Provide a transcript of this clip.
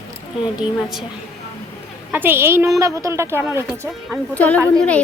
এখানে ডিম আছে। আচ্ছা, এই নোংরা বোতলটা কেন রেখেছো? আমি চলো বন্ধুরা।